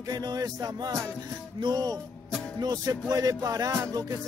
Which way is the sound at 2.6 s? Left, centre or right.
Right.